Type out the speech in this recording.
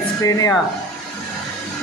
Explain ya.